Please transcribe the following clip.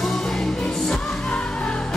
Make me shine.